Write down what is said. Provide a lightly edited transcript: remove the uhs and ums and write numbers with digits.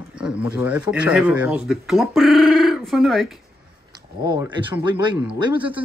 Dat moeten we even opschrijven. En dan hebben we als de klapper van de week. Oh, iets van Bling Bling. Limited.